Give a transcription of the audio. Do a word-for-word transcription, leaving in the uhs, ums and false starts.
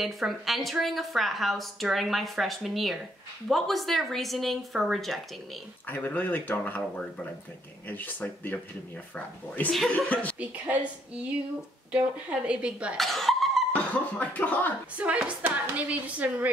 From entering a frat house during my freshman year. What was their reasoning for rejecting me? I literally like don't know how to word what I'm thinking. It's just like the epitome of frat boys. Because you don't have a big butt. Oh my god. So I just thought maybe just some